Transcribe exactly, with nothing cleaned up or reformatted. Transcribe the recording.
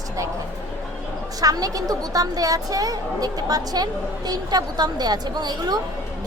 দেখেন, সামনে কিন্তু বুতাম দেয়া আছে, দেখতে পাচ্ছেন তিনটা বুতাম দেয়া আছে এবং এগুলো।